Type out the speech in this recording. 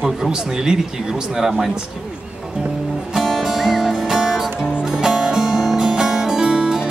Грустной лирики и грустной романтики.